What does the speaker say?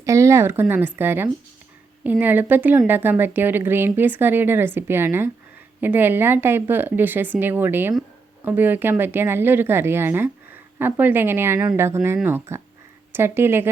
എല്ലാവർക്കും നമസ്കാരം. ഇന്ന് എളുപ്പത്തിൽ ഉണ്ടാക്കാൻ പറ്റിയ ഒരു ഗ്രീൻ പീസ് കറിയുടെ റെസിപ്പിയാണ്. ഇത് എല്ലാ ടൈപ്പ് ഡിഷസിന്റെ കൂടെയും ഉപയോഗിക്കാൻ പറ്റിയ നല്ലൊരു കറിയാണ്. അപ്പോൾ ഇതെങ്ങനെയാണ് ഉണ്ടാക്കുന്നതെന്ന് നോക്കാം. ചട്ടിയിലേക്ക്